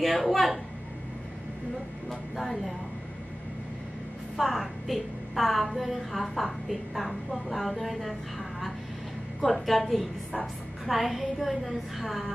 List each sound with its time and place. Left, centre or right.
0.0 s a woman's voice: centre
2.0 s speech: centre
4.4 s a woman's voice: centre